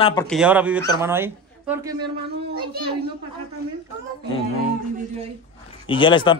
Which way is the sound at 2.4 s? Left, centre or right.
Right.